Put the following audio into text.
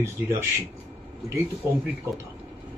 His leadership. এটাই তো concrete কথা।